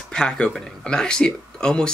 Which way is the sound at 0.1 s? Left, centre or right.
Centre.